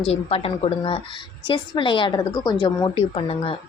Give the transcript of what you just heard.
Important கொடுங்க. Chess விளையாடுறதுக்கு கொஞ்சம் மோட்டிவ் பண்ணுங்கள்.